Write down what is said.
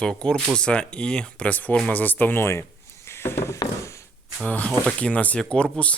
Корпуса і прес-форма заставної. Отакий у нас є корпус.